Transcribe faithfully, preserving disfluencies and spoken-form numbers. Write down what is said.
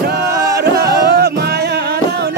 माया।